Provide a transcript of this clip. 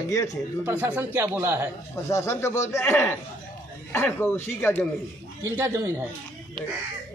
गए थे। प्रशासन क्या बोला है? प्रशासन तो बोलते हैं को उसी का जमीन। किनका जमीन है?